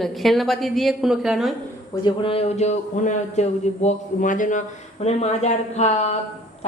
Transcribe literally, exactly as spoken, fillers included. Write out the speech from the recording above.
খেলনাপাতি দিয়ে কোনো খেলা নয়। ওই যে ওখানে ওই যে ওখানে হচ্ছে ওই যে বক্স মাজনা, মানে মাজার খাপ।